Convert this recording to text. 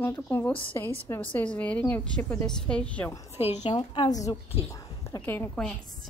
Junto com vocês, para vocês verem o tipo desse feijão. Feijão azuki, para quem não conhece.